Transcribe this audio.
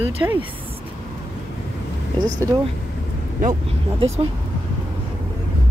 Taste. Is this the door? Nope, not this one.